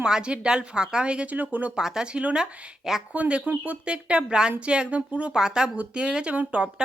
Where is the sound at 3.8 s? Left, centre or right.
Right.